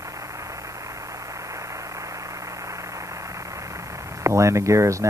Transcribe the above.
The landing gear is now.